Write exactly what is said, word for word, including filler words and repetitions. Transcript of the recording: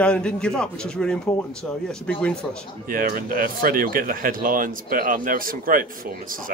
And didn't give up, which is really important. So, yeah, it's a big win for us. Yeah, and uh, Freddie will get the headlines, but um, there were some great performances.